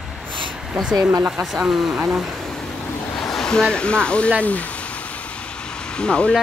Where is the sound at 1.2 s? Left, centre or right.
Centre.